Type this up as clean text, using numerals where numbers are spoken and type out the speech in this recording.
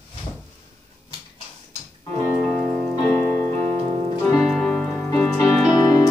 (no speech)